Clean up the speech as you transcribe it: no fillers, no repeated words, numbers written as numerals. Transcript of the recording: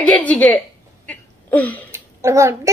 찌개. 이거.